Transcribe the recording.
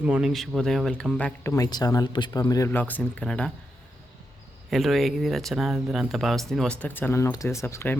Morning, ಶುಭೋದಯ. Welcome back to my channel Pushpa Miriyal Vlogs in Kannada. ಎಲ್ಲರೂ ಹೇಗಿದ್ದೀರಾ? ಚೆನ್ನಾಗಿದ್ದೀರಾ ಅಂತ ಭಾವಿಸ್ತೀನಿ. ಹೊಸ್ದಾಗಿ ಚಾನಲ್ ನೋಡ್ತಿದ್ದೀರಾ, ಸಬ್ಸ್ಕ್ರೈಬ್.